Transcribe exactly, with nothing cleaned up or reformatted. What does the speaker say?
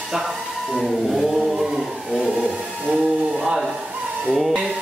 짝. 오. 오. 오. 아. 오.